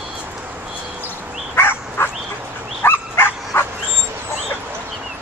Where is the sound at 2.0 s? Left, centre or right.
Left.